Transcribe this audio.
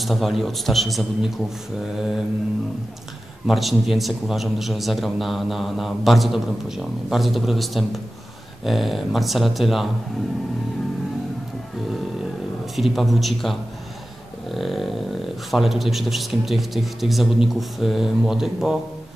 Dostawali od starszych zawodników. Marcin Więcek uważam, że zagrał na bardzo dobrym poziomie. Bardzo dobry występ Marcela Tyla, Filipa Wójcika. Chwalę tutaj przede wszystkim tych zawodników młodych, bo